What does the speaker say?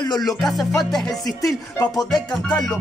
Lo que hace falta es existir para poder cantarlo.